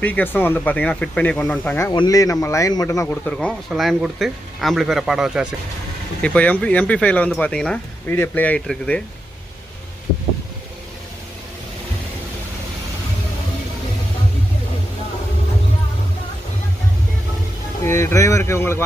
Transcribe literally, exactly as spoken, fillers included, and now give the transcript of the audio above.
ஸ்பீக்கர்ஸும் வந்து பார்த்தீங்கன்னா ஃபிட் பண்ணி கொண்டு வந்துட்டாங்க. ஒன்லி நம்ம லைன் மட்டும் தான் கொடுத்துருக்கோம். ஸோ லைன் கொடுத்து ஆம்பிளிஃபையரை பாட வச்சாச்சு. இப்போ எம்பி எம்பி ஃபைவ்ல வந்து பார்த்தீங்கன்னா வீடியோ ப்ளே ஆகிட்டு இருக்குது. இது டிரைவருக்கு உங்களுக்கு.